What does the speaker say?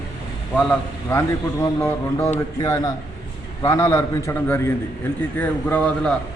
వాళ్ళ గాంధీ కుటుంబంలో రెండవ వ్యక్తి ఆయన ప్రాణాలు అర్పించడం జరిగింది. LTT ఉగ్రవాదుల.